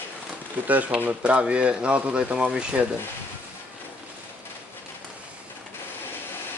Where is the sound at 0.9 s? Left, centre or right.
Right.